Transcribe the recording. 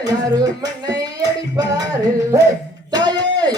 யாரும் என்னை அடிப்பாரில்லை தாயே.